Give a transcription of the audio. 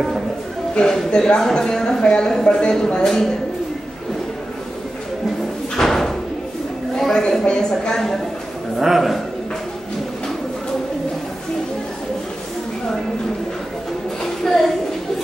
Que te trajo también unos regalos de parte de tu madrina. Ahí para que los vayas sacando. Nada.